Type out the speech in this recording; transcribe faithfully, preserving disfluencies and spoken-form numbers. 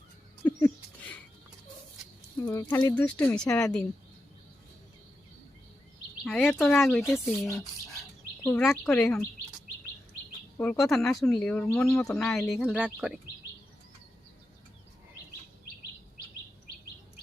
ওর খালি দুষ্টুমি সারাদিন। আর এত রাগ হইতেছে, খুব রাগ করে এখন। ওর কথা না শুনলে, ওর মন মতো না হইলে খালি রাগ করে।